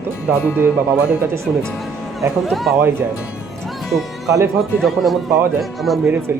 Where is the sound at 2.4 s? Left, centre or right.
Centre.